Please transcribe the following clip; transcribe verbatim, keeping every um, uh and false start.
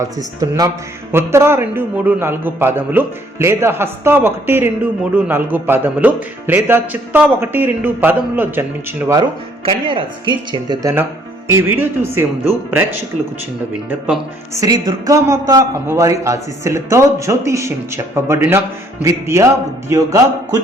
ఆశిస్తున్నాం. ఉత్తర రెండు మూడు నాలుగు పాదములు లేదా హస్త ఒకటి రెండు మూడు నాలుగు పాదములు లేదా చిత్త ఒకటి రెండు పాదములో జన్మించిన వారు కన్యారాశికి చెందుదనం. ఈ వీడియో చూసే ముందు ప్రేక్షకులకు చిన్న విన్నపం. శ్రీ దుర్గామాత అమ్మవారి ఆశీస్సులతో జ్యోతిష్యం చెప్పబడిన విద్య, ఉద్యోగ.